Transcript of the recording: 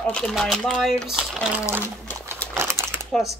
Of the Nine Lives, plus